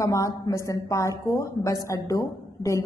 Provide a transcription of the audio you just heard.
मकामात मसलन पार्कों, बस अड्डों, रेलवे।